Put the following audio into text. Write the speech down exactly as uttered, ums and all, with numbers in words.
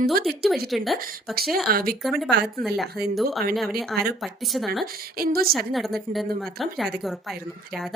എന്തോ തെറ്റ് പറ്റിയിട്ടുണ്ട്, പക്ഷേ വിക്രമിന്റെ ഭാഗത്തു നിന്നല്ല, അതെന്തോ അവനെ അവനെ ആരോ പറ്റിച്ചതാണ്, എന്തോ ചതി നടന്നിട്ടുണ്ടെന്ന് മാത്രം രാധയ്ക്ക് ഉറപ്പായിരുന്നു. രാധ.